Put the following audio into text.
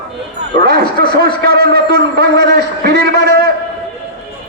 রাষ্ট্র সংস্কার ও নতুন বাংলাদেশ বিনির্মাণে।